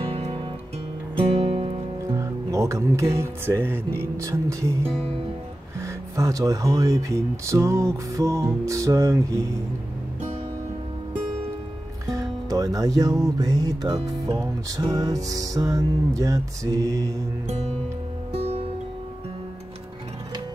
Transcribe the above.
我感激這年春天，花再開遍，祝福相牽。待那丘比特放出新一箭。